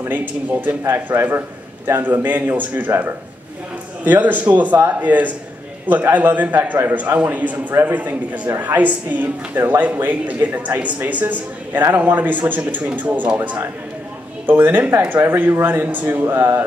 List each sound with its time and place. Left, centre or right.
0.0 s speech: right